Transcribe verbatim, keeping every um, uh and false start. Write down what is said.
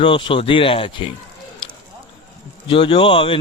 શોધી રહ્યા છે. જોજો હવે.